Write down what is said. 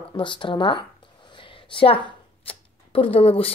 На страна. Сега, първо да нагласим.